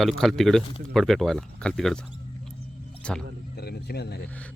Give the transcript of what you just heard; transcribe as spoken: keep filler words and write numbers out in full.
चालू खालतीकडं फड पेटवायला खालतीकडचा. चला. मिरची मिळाली नाही.